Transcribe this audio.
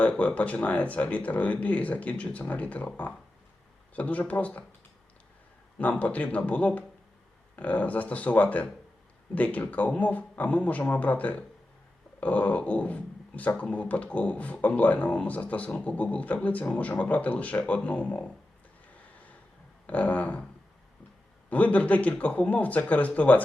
Якої починається літерою B і закінчується на літеру А. Це дуже просто. Нам потрібно було б застосувати декілька умов, а ми можемо обрати у всякому випадку в онлайновому застосунку Google таблиці ми можемо обрати лише одну умову. Вибір декількох умов — це користувацька.